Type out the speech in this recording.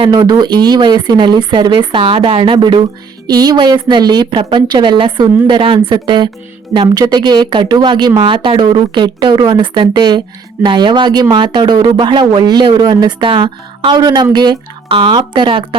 ಅನ್ನೋದು ಈ ವಯಸ್ಸಿನಲ್ಲಿ ಸರ್ವೇ ಸಾಧಾರಣ ಬಿಡು. ಈ ವಯಸ್ಸಿನಲ್ಲಿ ಪ್ರಪಂಚವೆಲ್ಲ ಸುಂದರ ಅನ್ಸುತ್ತೆ. ನಮ್ ಜೊತೆಗೆ ಕಟುವಾಗಿ ಮಾತಾಡೋರು ಕೆಟ್ಟವರು ಅನ್ನಿಸ್ತಂತೆ, ನಯವಾಗಿ ಮಾತಾಡೋರು ಬಹಳ ಒಳ್ಳೆಯವರು ಅನ್ನಿಸ್ತಾ ಅವರು ನಮ್ಗೆ ಆಪ್ತರಾಗ್ತಾ.